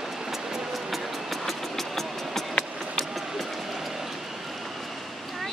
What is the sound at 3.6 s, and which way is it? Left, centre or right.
Train, centre.